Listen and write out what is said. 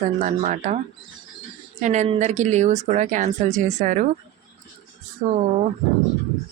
అనమాట. అండ్ అందరికీ లీవ్స్ కూడా క్యాన్సిల్ చేశారు. సో.